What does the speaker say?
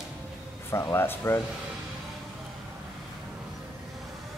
Front lat spread.